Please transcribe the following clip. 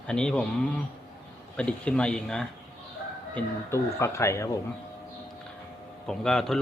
อันนี้ผม ประดิษฐ์ขึ้นมาเองนะ เป็นตู้ฟักไข่ครับผม ผมก็ทด